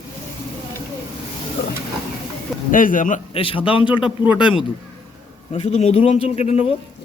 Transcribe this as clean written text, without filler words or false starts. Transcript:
এই যে আমরা এই সাদা অঞ্চলটা পুরোটাই মধু, আমরা শুধু মধুর অঞ্চল কেটে নেব।